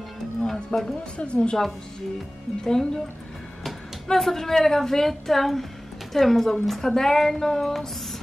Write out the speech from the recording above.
Umas bagunças, uns jogos de Nintendo. Nessa primeira gaveta temos alguns cadernos.